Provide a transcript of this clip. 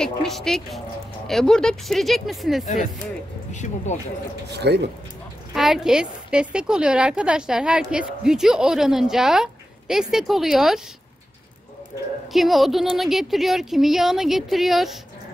Çekmiştik. Burada pişirecek misiniz siz? Evet. İşi burada olacak. Sıkayım mı? Herkes destek oluyor arkadaşlar. Herkes gücü oranınca destek oluyor. Kimi odununu getiriyor, kimi yağını getiriyor.